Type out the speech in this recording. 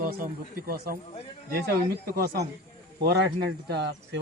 కోసం, భుక్తి కోసం, దేశ విముక్తి కోసం పోరాడినట్టు.